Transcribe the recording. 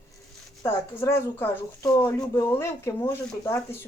Так, зразу кажу, хто любить оливки, може додати сюди.